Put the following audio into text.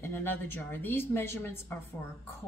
In another jar. These measurements are for a